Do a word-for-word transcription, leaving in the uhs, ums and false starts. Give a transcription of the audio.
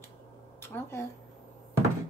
Okay.